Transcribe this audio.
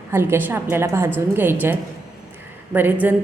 हलक्याशा आपल्याला भाजून घ्यायच्या आहेत. बरेच जण.